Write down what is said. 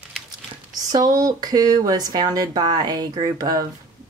Soulku was founded by a group of